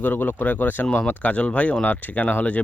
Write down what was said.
গরুগুলো ক্রয় করেছেন মোহাম্মদ কাজল ভাই। ওনার ঠিকানা হলো যে